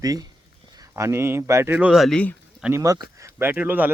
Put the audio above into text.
ती आणि battery low झाली आणि मग बॅटरी लो झाल्या.